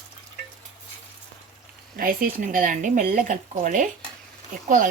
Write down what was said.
Rice వేసినాం కదండి, మెల్లగా కలుపుకోవాలి. ఎక్కువ.